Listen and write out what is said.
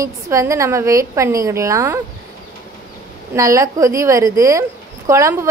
Minutes வந்து நம்ம wait பண்ணிக்கிடலாம். நல்லா கொதி வருது. குழம்பு.